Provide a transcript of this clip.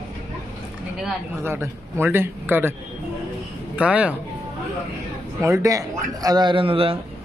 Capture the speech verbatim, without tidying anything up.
നിന്റെ കാല്. അതാട്ടെ മോൾട്ടെ, കാട്ടെ തായോ മോൾട്ടെ, അതായിരുന്നത്.